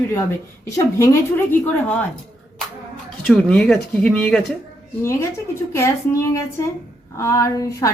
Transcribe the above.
চুরি হবে, এসব ভেঙে চুরে কি করে হয়? কিছু নিয়ে গেছে? কি কি নিয়ে গেছে? নিয়ে গেছে, কিছু ক্যাশ নিয়ে গেছে আর শাড়ি।